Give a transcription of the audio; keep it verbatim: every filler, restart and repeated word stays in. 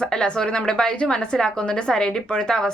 അല്ല സോറി നമ്മുടെ ബൈജു മനസ്സിലാക്കുന്നുണ്ട് സരയുടെ ഇപ്പോഴത്തെ അവസ്ഥ.